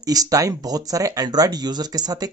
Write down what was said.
इस टाइम बहुत सारे एंड्रॉइड यूजर के साथ एक